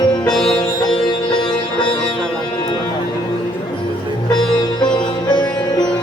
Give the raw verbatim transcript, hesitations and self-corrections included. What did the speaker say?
(no speech)